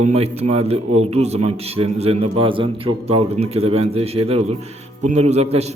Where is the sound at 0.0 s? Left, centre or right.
Right.